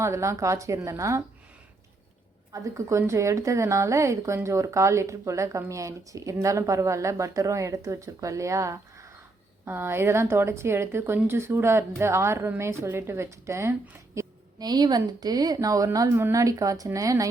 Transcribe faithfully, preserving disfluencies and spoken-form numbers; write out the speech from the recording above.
அதெல்லாம் காய்ச்சிருந்தேன்னா அதுக்கு கொஞ்சம் எடுத்ததுனால இது கொஞ்சம் ஒரு கால் லிட்டர் போல் கம்மியாயிடுச்சு. இருந்தாலும் பரவாயில்ல, பட்டரும் எடுத்து வச்சுருக்கோம் இல்லையா. இதெல்லாம் தொடச்சி எடுத்து கொஞ்சம் சூடாக இருந்து ஆறுமே சொல்லிட்டு வச்சுட்டேன். நெய் வந்துட்டு நான் ஒரு நாள் முன்னாடி காய்ச்சினேன்.